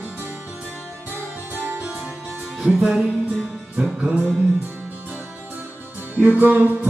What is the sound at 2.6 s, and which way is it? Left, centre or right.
Music, centre.